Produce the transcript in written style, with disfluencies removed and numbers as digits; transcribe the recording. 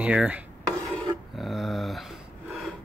Here.